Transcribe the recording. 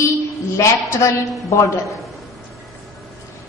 Lateral border.